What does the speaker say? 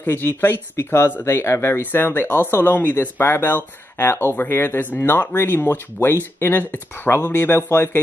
kg plates because they are very sound. They also loan me this barbell over here. There's not really much weight in it. It's probably about 5 kg.